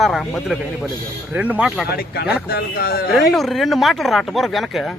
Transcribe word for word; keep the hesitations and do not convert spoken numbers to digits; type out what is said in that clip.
రా మధ్యలోకి అయిన పలేదు. రెండు మాటలు అటు వెనక, రెండు రెండు మాటలు రాట బోర వెనక.